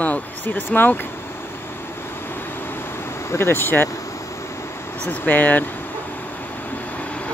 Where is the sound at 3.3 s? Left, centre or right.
Left.